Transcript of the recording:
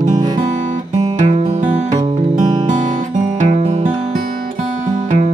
(no speech)